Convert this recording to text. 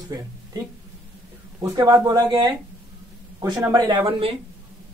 ठीक, उसके बाद बोला गया है क्वेश्चन नंबर 11 में।